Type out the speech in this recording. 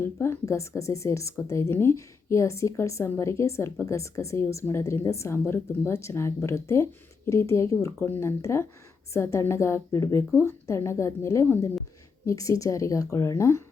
ಸ್ವಲ್ಪ ಗಸಗಸೆ ಸೇರಿಸ್ಕೊತಾ ಇದ್ದೀನಿ. ಈ ಹಸಿಕಾಳು ಸಾಂಬಾರಿಗೆ ಸ್ವಲ್ಪ ಗಸಗಸೆ ಯೂಸ್ ಮಾಡೋದ್ರಿಂದ ಸಾಂಬಾರು ತುಂಬ ಚೆನ್ನಾಗಿ ಬರುತ್ತೆ. ಈ ರೀತಿಯಾಗಿ ಹುರ್ಕೊಂಡ ನಂತರ ತಣ್ಣಗಾಗಿ ಬಿಡಬೇಕು. ತಣ್ಣಗಾದ ಮೇಲೆ ಒಂದು ಮಿಕ್ಸಿ ಜಾರಿಗೆ ಹಾಕ್ಕೊಳ್ಳೋಣ.